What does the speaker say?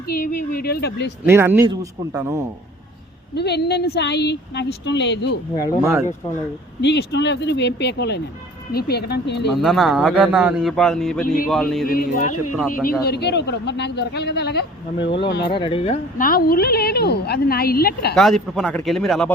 ఇవి వీడియోలు డబ్బులు ఇస్తాను. నేను అన్నీ చూసుకుంటాను. నువ్వు ఎన్నెన్ని సాయి, నాకు ఇష్టం లేదు. నువ్వు వెళ్ళడం నాకు ఇష్టం లేదు. నీకు ఇష్టం లేకపోతే నువ్వేం పీకోలే, నేను నీకు పీకడానికి ఏం లేదు. నందన ఆగనా, నీ బాధ నీ బాధ, నీ గోల నీది, నీ ఏం చెప్తున్నా అర్థం కాదు. నీకు దొరికారు ఒకడు, మరి నాకు దొరకాలి కదా అలాగా. మీ ఊళ్ళో ఉన్నారా రెడీగా? నా ఊర్లో లేడు, అది నా ఇల్లు అక్కడ. కాదు, ఇప్పుడు పోనీ అక్కడికి వెళ్ళి మీరు ఎలా?